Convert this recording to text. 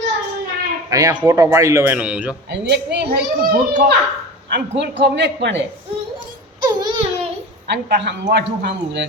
અહીંયા ફોટો પાડી લઉં એનો હું જો. અને એક નહીં હરખું ઘુરખો, આમ ઘુરખો મેક પડે અને પાછા મોઢું સામું રહે.